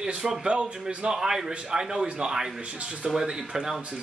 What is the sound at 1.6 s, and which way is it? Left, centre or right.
Speech, right.